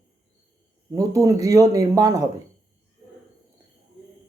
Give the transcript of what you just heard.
নতুন গৃহ নির্মাণ হবে।